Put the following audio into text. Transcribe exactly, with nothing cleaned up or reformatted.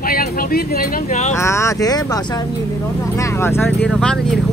Quay đằng sau đít nhưng anh đang nào. À thế em bảo sao em nhìn thấy nó lạ lạ, bảo sao tiền nó phát nhìn không.